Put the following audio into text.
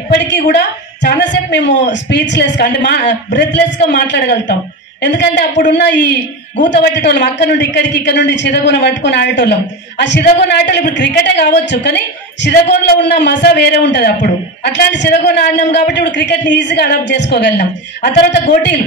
ఇప్పటికీ కూడా చాలాసేపు మేము స్పీచ్లెస్గా అంటే బ్రెత్లెస్గా మాట్లాడగలుగుతాం. ఎందుకంటే అప్పుడున్న ఈ గూత పట్టేటోళ్ళం, అక్కడ నుండి ఇక్కడికి, ఇక్కడ నుండి చిరగోన పట్టుకొని ఆడేటోళ్ళం. ఆ చిరగోన ఆటలు ఇప్పుడు క్రికెటే కావచ్చు, కానీ చిరగోనలో ఉన్న మజా వేరే ఉంటుంది అప్పుడు. అట్లాంటి చిరగోన ఆడినాం కాబట్టి ఇప్పుడు క్రికెట్ని ఈజీగా అడాప్ట్ చేసుకోగలిగినాం. ఆ తర్వాత గోటీలు.